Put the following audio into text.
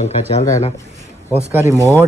पंखा चल रहा है ना, उसका रिमोट।